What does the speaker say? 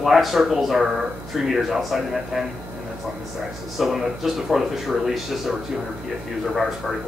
Black circles are 3 meters outside the net pen, and that's on this axis. So just before the fish were released, just over 200 PFUs or virus particles.